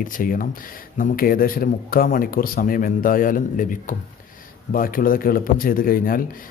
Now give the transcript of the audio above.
ചെയ്യണം. നമുക്ക് ഏകദേശം ഒരു 3/4 മണിക്കൂർ സമയം എന്തായാലും ലഭിക്കും. ബാക്കിയുള്ളതൊക്കെ എളുപ്പം ചെയ്ത് കഴിഞ്ഞാൽ.